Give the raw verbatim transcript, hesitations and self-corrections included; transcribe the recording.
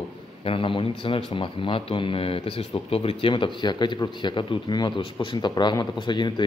Εν αναμονή της έναρξης των μαθημάτων τέσσερις του Οκτώβρη και μεταπτυχιακά και προπτυχιακά του τμήματος, πώς είναι τα πράγματα, πώς θα γίνεται.